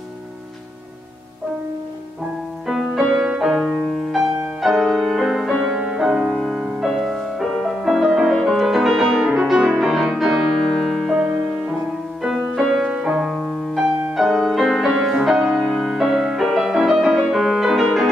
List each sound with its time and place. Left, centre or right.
2.7 s music: centre
9.3 s music: centre
12.4 s music: centre
12.9 s music: centre
13.3 s music: centre